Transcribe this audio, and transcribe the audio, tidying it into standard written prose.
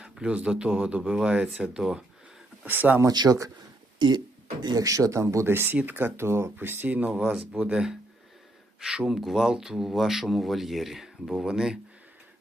Плюс до того добивається до самочок. І якщо там буде сітка, то постійно у вас буде шум, гвалт у вашому вольєрі, бо вони